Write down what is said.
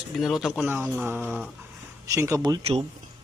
Binalutan ko ng sinkable tube.